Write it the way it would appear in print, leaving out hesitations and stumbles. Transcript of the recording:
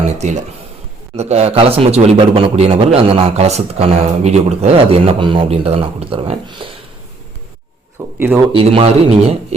நெத்தியில். இந்த கலசம் வச்சு வழிபாடு பண்ணக்கூடிய நபர்கள் அந்த நான் கலசத்துக்கான வீடியோ கொடுக்குறது, அது என்ன பண்ணணும் அப்படின்றத நான் கொடுத்துருவேன். ஸோ இது மாதிரி நீங்கள்.